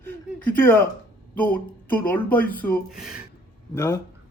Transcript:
규태야, 너 돈 얼마 있어? 나?